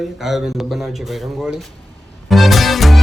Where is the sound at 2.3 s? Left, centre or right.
Centre.